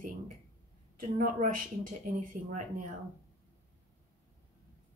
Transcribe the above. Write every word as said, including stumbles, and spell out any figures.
Do not rush into anything right now.